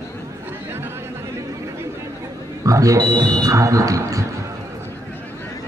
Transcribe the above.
और ये final kick.